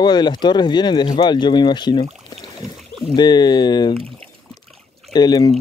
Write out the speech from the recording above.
Agua de las torres viene de Esval, yo me imagino. De el